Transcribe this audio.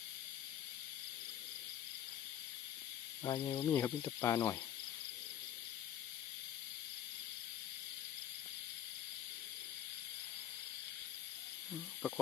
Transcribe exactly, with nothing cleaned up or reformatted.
ปลาใหญ่บ่มีครับมีแต่ปลาหน่อย ปลา